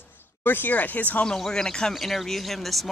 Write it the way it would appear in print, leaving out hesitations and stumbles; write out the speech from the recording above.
We're here at his home and we're going to come interview him this morning.